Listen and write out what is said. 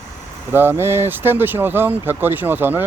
그 다음에 스탠드 신호선, 벽걸이 신호선을